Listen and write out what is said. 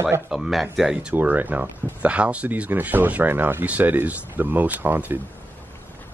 Like a Mac Daddy tour right now. The house that he's gonna show us right now, he said is the most haunted.